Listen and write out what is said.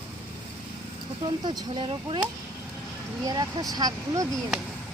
ফুটন্ত ঝোলের ওপরে ধুয়ে রাখা শাকগুলো দিয়ে দেবো।